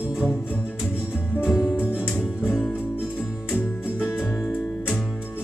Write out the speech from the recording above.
(no speech)